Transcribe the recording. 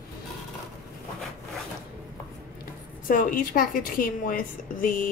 So each package came with the